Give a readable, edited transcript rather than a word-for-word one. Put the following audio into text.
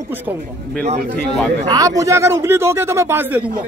कुछ कहूंगा। बिल्कुल ठीक बात है। आप मुझे अगर उंगली दोगे तो मैं बांस दे दूंगा।